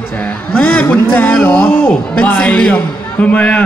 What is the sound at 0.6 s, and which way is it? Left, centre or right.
A man's voice, centre.